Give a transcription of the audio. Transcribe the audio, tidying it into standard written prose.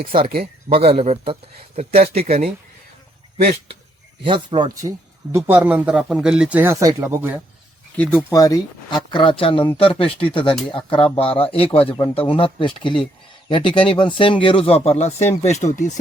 एकसारखे बघायला भेटतात. तर त्याच ठिकाणी पेस्ट ह्याच प्लॉटची दुपारनंतर आपण गल्लीच्या ह्या साईडला बघूया की दुपारी 11च्या नंतर पेस्ट इथं झाली. 11, 12, 1 वाजेपर्यंत उन्हात पेस्ट केली. या ठिकाणी पण सेम गेरूच वापरला, सेम पेस्ट होती.